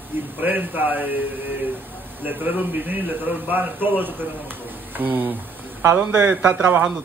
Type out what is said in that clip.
Imprenta, letrero en vinil, letrero en banner, todo eso tenemos nosotros. ¿A dónde está trabajando?